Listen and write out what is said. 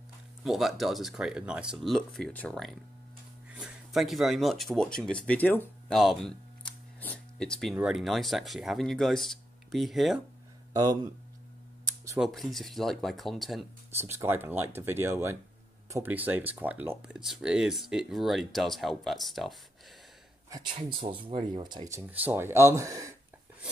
What that does is create a nicer look for your terrain. Thank you very much for watching this video. It's been really nice actually having you guys be here. As well, please, if you like my content, subscribe and like the video. I probably say this quite a lot, but it really does help that stuff. That chainsaw's really irritating. Sorry.